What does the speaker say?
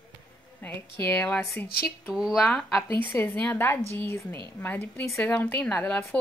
Né, que ela se titula a princesinha da Disney, mas de princesa não tem nada. Ela